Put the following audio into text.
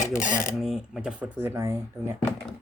อยู่แค่ตรงนี้มันจะฝืดๆหน่อยตรงเนี้ย